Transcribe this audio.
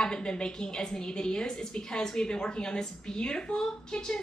Haven't been making as many videos is because we've been working on this beautiful kitchen.